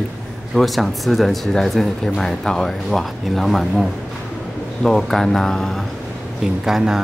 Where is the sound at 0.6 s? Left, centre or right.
Centre.